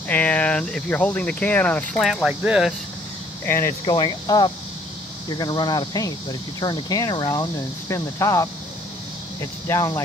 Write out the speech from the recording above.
And if you're holding the can on a slant like this and it's going up, you're going to run out of paint. But if you turn the can around and spin the top, it's down like